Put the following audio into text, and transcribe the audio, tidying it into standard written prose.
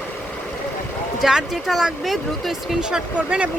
যার যেটা লাগবে দ্রুত স্ক্রিনশট করবেন এবং।